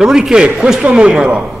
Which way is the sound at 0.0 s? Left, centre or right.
Centre.